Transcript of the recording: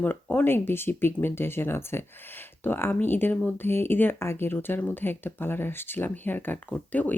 আমার অনেক বেশি পিগমেন্টেশন আছে। তো আমি ঈদের আগে রোজার মধ্যে একটা পার্লারে আসছিলাম হেয়ার কাট করতে। ওই।